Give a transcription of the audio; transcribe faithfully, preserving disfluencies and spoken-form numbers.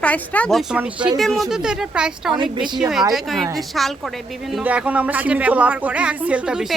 প্রাইসটা দুইশো বিশ। বর্তমান প্রাইস দুইশো শীতের মধ্যে তো বিশ, এটার প্রাইসটা অনেক বেশি অনেক বেশি হাই। হয়ে যায়, কারণ এটা হ্যাঁ, শাল করে বিভিন্ন কিন্তু এখন আমরা সীমিত লাভ কাজে ব্যবহার করে। এখন করতেছি, সেলটা শুধু। বেশি।